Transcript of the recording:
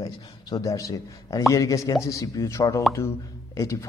Guys. So that's it. And here you guys can see CPU throttle to 85.